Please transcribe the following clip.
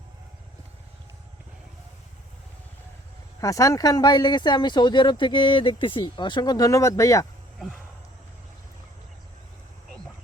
হাসান খান ভাই লেগেছে, আমি সৌদি আরব থেকে দেখতেছি, অসংখ্য ধন্যবাদ ভাইয়া।